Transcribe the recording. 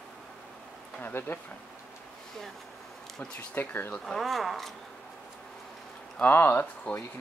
Yeah, they're different. Yeah. What's your sticker look like? Oh. Oh, that's cool. You can